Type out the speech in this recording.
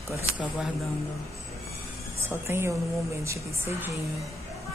Agora estou aguardando. Só tem eu no momento, cheguei cedinho.